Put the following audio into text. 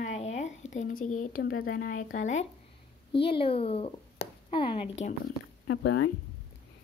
തേനീച്ചയ്ക്ക് ഏറ്റവും പ്രധാനമായ colour yellow, അതാണ് അടിക്കാൻ പോകുന്നത്. അപ്പോൾ.